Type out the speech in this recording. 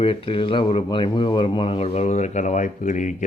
இவற்றிலெல்லாம் ஒரு மறைமுக வருமானங்கள் வருவதற்கான வாய்ப்புகள் இருக்கிறது.